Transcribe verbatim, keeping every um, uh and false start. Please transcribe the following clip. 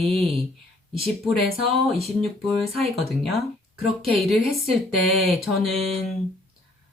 이십 불에서 이십육 불 사이거든요. 그렇게 일을 했을 때 저는